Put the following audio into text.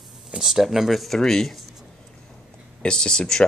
And step number 3 is to subtract.